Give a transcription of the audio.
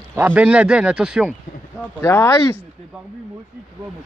Ah, Ben Laden, attention. Terroriste. Mais t'es barbu, moi aussi, tu vois. Moi,